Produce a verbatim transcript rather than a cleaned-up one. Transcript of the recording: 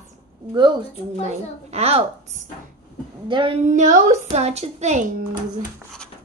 Goes to my house. There are no such things.